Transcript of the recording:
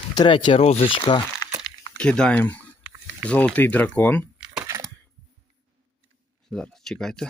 Третя розочка. Кидаємо золотий дракон. Зараз чекайте.